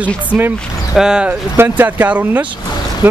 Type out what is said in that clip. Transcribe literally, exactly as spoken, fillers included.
تصميم آه بانتات كارونش.